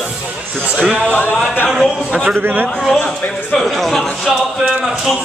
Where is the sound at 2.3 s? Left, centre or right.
Right.